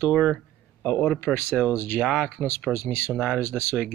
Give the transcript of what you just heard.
Ore por seus diáconos, por os missionários da sua